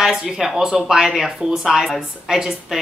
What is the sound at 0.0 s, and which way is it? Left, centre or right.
Speech, centre.